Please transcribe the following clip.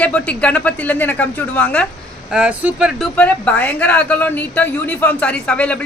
Boutique கணபதியிலேருந்து எனக்கு அமுச்சு விடுவாங்க. சூப்பர் டூப்பர், பயங்கர அகலம், நீட்டாக யூனிஃபார்ம் சாரீஸ் அவைலபிள்.